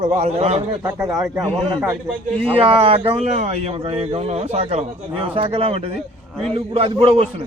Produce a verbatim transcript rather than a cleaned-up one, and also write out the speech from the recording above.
వాళ్ళు నిలబడి చక్కగా ఆడికి ఆ వంద కాడికి. ఈ ఆ గంలో ఈ గంలో సాకలం, మేము సాకలం ఉంటుంది. వీళ్ళు ఇప్పుడు అది కూడా వస్తున్నది.